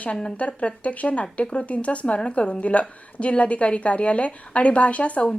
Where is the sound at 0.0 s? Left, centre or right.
Left.